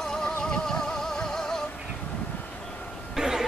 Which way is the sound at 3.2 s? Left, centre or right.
Centre.